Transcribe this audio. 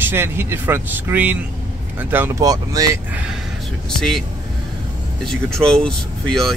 Then heated front screen, and down the bottom there, so you can see, is your controls for your